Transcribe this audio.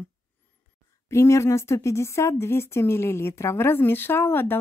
Примерно 150-200 мл. Размешала, дала.